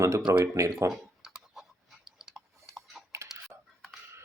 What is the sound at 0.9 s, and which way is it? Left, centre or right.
Speech, right.